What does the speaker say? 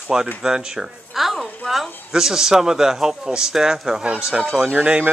Flood Adventure. Oh, well. This is some of the helpful staff at HomeCentral, and your name